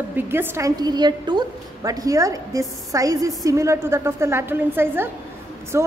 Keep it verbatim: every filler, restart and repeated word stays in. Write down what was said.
Biggest anterior tooth, but here this size is similar to that of the lateral incisor. So